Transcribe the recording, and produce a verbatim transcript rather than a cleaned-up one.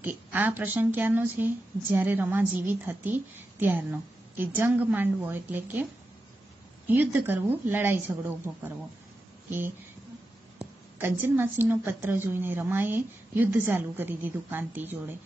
કે આ પ્રસંગ ક્યારનો છે? જ્યારે રમા જીવિત હતી ત્યારનો. કે જંગ માંડવો એટલે કે યુદ્ધ કરવું, લડાઈ ઝઘડો ઊભો કરવો. કે કંચન માસીનો પત્ર જોઈને રમાએ યુદ્ધ ચાલુ કરી દીધું કાંતિ જોડે.